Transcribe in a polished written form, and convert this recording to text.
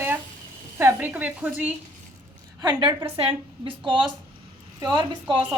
ہویا۔ فیبرک ویکھو جی، 100% viscose, pure viscose.